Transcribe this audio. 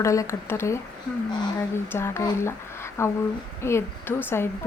ರೋಡಲ್ಲೇ ಕಟ್ತಾರೆ, ಹಾಗಾಗಿ ಜಾಗ ಇಲ್ಲ. ಅವು ಎತ್ತು ಸೈಡ್.